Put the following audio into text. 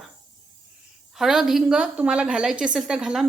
हळद हिंग तुम्हाला घालायची असेल तर घाला.